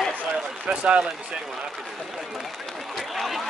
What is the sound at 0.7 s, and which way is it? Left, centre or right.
Speech, right.